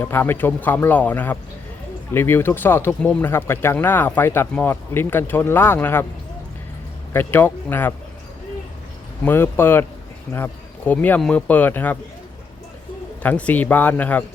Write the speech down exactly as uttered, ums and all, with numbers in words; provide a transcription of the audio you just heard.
ดี๋ยวพาไปชมความหล่อนะครับ รีวิวทุกซอกทุกมุมนะครับ กระจังหน้าไฟตัดหมอกลิ้นกันชนล่างนะครับ กระจกนะครับ มือเปิดนะครับโครเมียมมือเปิดนะครับ ทั้ง สี่ บานนะครับ